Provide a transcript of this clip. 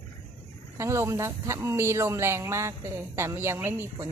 ทั้งลมทั้งมีลมแรงมากเลย แต่มันยังไม่มีฝน